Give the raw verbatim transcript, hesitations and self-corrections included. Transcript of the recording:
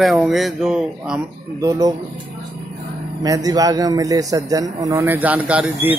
रहे होंगे जो हम दो लोग मेहंदी बाग में मिले सज्जन, उन्होंने जानकारी दी।